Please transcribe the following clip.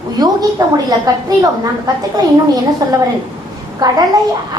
யூகிக்க முடியல. கற்றிலோம், நாங்கள் கற்றுக்கல இன்னும். நீ என்ன சொல்ல வரேன்? கடலை.